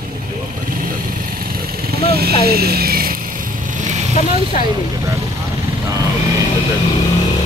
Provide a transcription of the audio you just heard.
Kòman ri sa rele? Kòman ri sa rele?